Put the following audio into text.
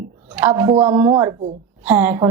আব্বু, আম্মু আর বউ। হ্যাঁ, এখন।